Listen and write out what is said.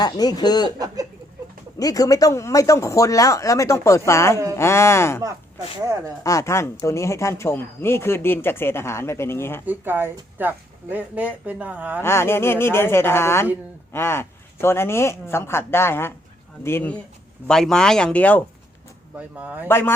นี่คือไม่ต้องคนแล้ว แล้วไม่ต้องเปิดฝา มากกระแช่เลย ท่านตัวนี้ให้ท่านชม นี่คือดินจากเศษอาหารมันเป็นอย่างนี้ฮะ ที่กลายจากเละๆเป็นอาหาร เนี่ยนี่ดินเศษอาหาร ส่วนอันนี้สัมผัสได้ฮะ ดินใบไม้อย่างเดียว ใบไม้ ใบไม้